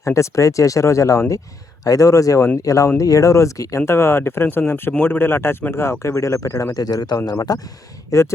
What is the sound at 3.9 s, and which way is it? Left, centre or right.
Speech, left.